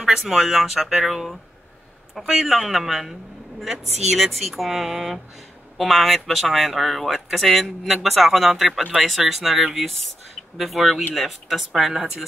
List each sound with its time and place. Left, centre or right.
0.0 s speech: centre
2.4 s speech: centre